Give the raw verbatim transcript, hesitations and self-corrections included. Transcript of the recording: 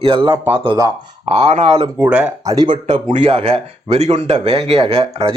இதெல்லாம் பார்த்ததுதான். ஆனாலும் கூட அடிபட்ட புலியாக, வெறிகொண்ட வேங்கையாக ரஜினி.